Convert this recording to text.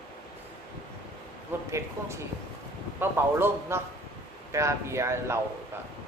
รสเผ็ดคงสิเบาๆลงเนาะ แต่ว่าเบียร์เหล้าก็